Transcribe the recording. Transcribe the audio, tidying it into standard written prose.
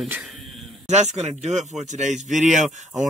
That's going to do it for today's video. I want